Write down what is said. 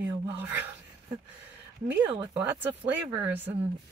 Well-rounded meal with lots of flavors and